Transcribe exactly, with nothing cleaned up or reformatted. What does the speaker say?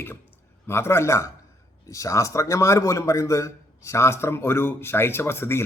മാത്രമല്ല, ശാസ്ത്രജ്ഞന്മാർ പോലും പറയുന്നത് ശാസ്ത്രം ഒരു ശൈശവ സ്ഥിതിയിലാണ്.